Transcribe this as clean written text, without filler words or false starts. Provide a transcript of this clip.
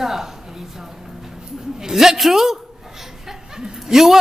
Is that true? You